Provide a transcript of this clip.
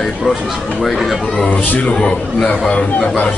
Η πρόσκληση που μου έγινε από το Σύλλογο να.